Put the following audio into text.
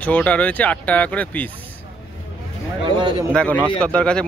ছোটটা রয়েছে 8 টাকা করে পিস। দেখো নস্করদার কাছে।